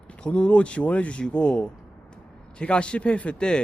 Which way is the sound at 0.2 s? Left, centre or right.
Centre.